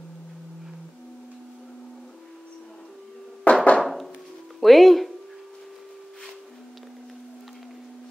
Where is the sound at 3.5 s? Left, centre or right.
Left.